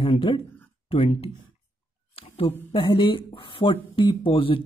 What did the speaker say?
320। तो पहले 40 पॉजिटिव।